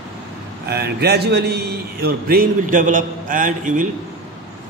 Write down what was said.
And gradually your brain will develop and you will